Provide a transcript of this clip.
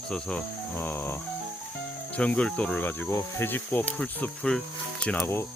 없어서 정글도를 가지고 해짓고 풀숲을 지나고